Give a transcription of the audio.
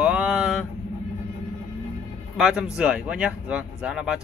Có 350 các bác nhá. Vâng, giá là.